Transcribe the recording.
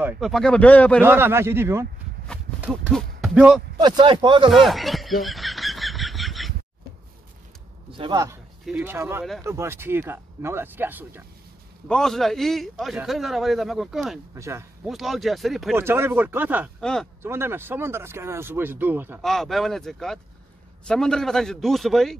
ہے، پَکھ یَپٲرۍ، بیٚہہ یَپٲرۍ۔ نہ، نہ، مےٚ چھُ ییٚتی بِہُن۔ تھُو، تھُو۔ بیٚہہ۔ ہے، ژٕ آے پاگل، ہے۔ صٲبا، ٹھیٖک چھا؟ بس ٹھیٖک ہا۔ مےٚ وَن، ژٕ کیٛاہ سونٛچان؟ بہٕ اوسُس یی، آز چھِ خریٖدارا واریاہ، مےٚ کُن کٕہٕنۍ۔ اچھا۔ بہٕ اوسُس لالچی، سٲری پھٔٹۍ۔ او، ژےٚ وَنے بہٕ گۄڈٕ کَتھ اَکھ۔ ژٕ وَن تہٕ مےٚ، سمندرَس کیٛازِ آسان صُبحٲے چھِ دُہ وۄتھان؟ آ، بہٕ وَنے ژےٚ کَتھ۔ سمندرَس وۄتھان چھِ دُہ صُبحٲے۔